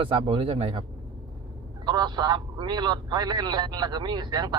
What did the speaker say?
รศัพท์บ่หรือจังไดครับ โทรศัพท์มีรถไฟเล่นแล่นแล้วก็มีเสียงต